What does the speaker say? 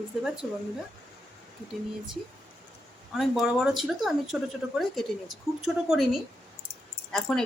বুঝতে পারছো বন্ধুরা? কেটে নিয়েছি। অনেক বড় বড় ছিল তো আমি ছোট ছোট করে কেটে নিয়েছি, খুব ছোট করিনি। এখন।